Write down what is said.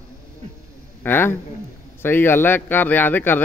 हैं? स्हेई गल्ल ऐ, घर दे आखदे, करदे।